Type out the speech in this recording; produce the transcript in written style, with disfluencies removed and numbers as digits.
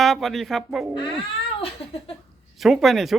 บสวัสดีครับโอ้ สุกไปนี่สุก